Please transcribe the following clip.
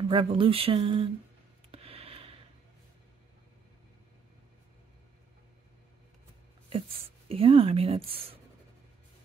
Revolution. It's, yeah, I mean, it's